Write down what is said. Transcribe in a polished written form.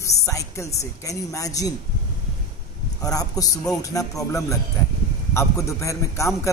Cycle से। Can you imagine? और आपको सुबह उठना प्रॉब्लम लगता है, आपको दोपहर में काम कर।